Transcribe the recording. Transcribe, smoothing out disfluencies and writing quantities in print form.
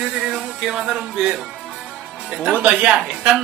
Quiere mandar un video. Estando allá.